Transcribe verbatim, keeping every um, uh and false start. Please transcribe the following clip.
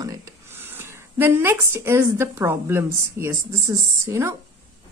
On it. The next is the problems. Yes, this is, you know,